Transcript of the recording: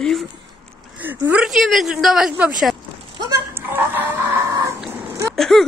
Wrócimy do was po przerwie.